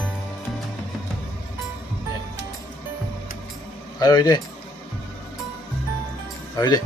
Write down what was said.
はい、おいで。おいで。